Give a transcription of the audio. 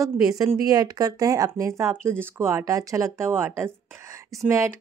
लोग बेसन भी ऐड करते हैं अपने हिसाब से, जिसको आटा अच्छा लगता है वो आटा इसमें ऐड।